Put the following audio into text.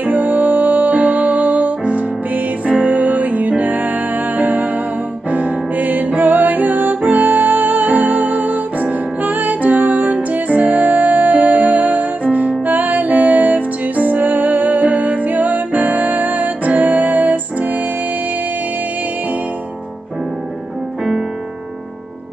All before you now, in royal robes I don't deserve. I live to serve your majesty.